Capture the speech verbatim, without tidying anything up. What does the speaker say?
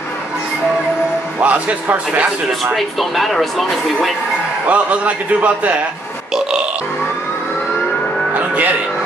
Wow, this guy's car's faster than mine. Scrapes don't matter as long as we win. Well, nothing I can do about that. I don't get it.